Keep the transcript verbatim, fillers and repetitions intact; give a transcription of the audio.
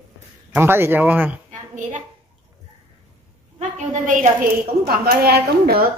Không thấy gì luôn ha. À, vậy đó. Bắt vô tivi rồi thì cũng còn coi cũng được.